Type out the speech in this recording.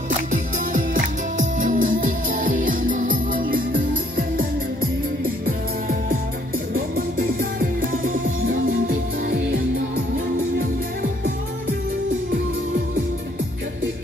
(no speech)